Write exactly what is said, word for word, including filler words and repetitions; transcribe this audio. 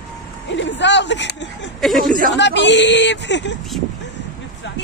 Elimize aldık. Elimize Buna bip. Lütfen.